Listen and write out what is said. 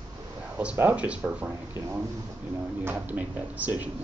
Alice vouches for Frank, you know, you have to make that decision.